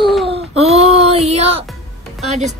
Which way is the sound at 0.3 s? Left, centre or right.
Centre.